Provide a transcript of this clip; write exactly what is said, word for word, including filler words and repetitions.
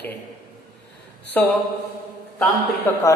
So ತಾಂತ್ರಿಕ.